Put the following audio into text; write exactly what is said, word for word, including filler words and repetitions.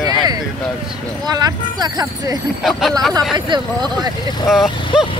কলার চা খাচ্ছে, লালা পাইছে ভয়।